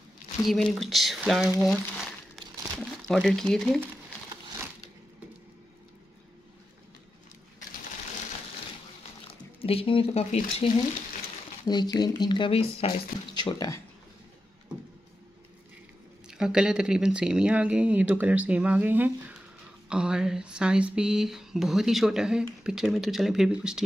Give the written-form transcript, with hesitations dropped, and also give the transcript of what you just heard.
ये मैंने कुछ flower vase order किए थे, देखने में तो काफ़ी अच्छे हैं, लेकिन इनका भी साइज़ काफ़ी छोटा है और कलर तकरीबन सेम ही आ गए हैं। ये दो कलर सेम आ गए हैं और साइज़ भी बहुत ही छोटा है। पिक्चर में तो चलें फिर भी कुछ।